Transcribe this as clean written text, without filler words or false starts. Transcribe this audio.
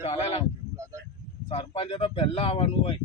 ચાલેલા. સરપંચે તો પહેલા આવવાનું હોય.